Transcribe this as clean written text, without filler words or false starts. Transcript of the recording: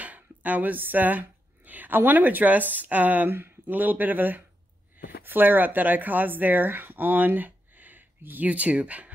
I want to address a little bit of a flare-up that I caused there on YouTube.